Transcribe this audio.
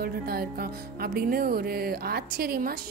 ஆயிருக்கான் அப்படின்னு ஒரு ஆச்சரியமாக.